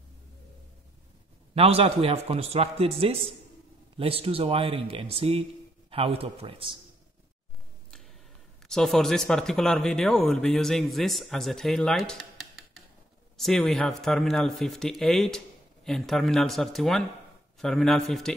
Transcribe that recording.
Now that we have constructed this, let's do the wiring and see how it operates. So for this particular video, we will be using this as a tail light. See, we have terminal 58 and terminal 31. Terminal 58.